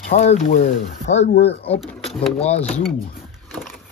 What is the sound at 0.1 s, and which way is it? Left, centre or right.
Speech, left.